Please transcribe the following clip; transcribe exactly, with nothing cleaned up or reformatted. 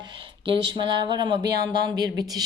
gelişmeler var ama bir yandan bir bitiş.